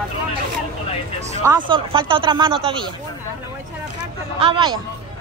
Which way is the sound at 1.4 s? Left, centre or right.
Centre.